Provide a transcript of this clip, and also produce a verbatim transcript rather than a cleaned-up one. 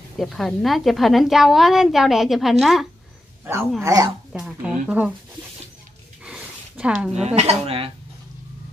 Chụp hình á, chụp hình anh Châu á, thấy anh Châu đẹp chụp hình á. Đâu thấy không? Trời ơi cô. Trời ơi. Nè, Châu nè.